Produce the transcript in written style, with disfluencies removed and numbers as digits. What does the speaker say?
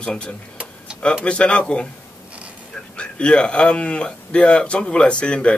Something. Mr. Nako. Yes, please. Yeah, there are some people are saying that.